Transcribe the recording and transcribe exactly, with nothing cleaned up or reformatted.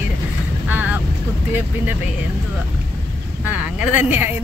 ആ കുത്തിവെപ്പിന്റെ പേര് എന്തുവാ? ആ അങ്ങനെ തന്നെയായിരുന്നു.